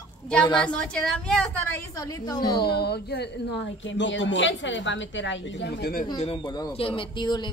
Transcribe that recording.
Ya más noche da miedo estar ahí solito. No, yo, no, ay, qué miedo. ¿Quién se le va a meter ahí? Es que como tiene un volado. ¿Quién metido le?